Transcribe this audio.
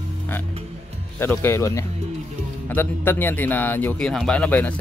Đấy, rất ok luôn nhé. Tất nhiên thì là nhiều khi hàng bãi nó về nó sẽ.